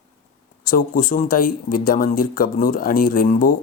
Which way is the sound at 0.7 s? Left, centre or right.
Left.